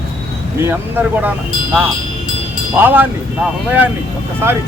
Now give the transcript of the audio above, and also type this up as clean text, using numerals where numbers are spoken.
మీ అందరు కూడా నా భావాన్ని, నా హృదయాన్ని ఒక్కసారి.